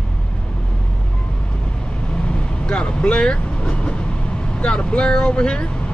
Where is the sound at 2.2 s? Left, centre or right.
Left.